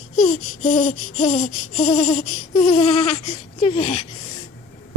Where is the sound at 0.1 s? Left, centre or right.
Left.